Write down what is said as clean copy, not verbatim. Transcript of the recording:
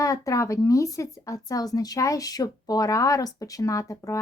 Травень місяць, а це означає, що пора розпочинати проект.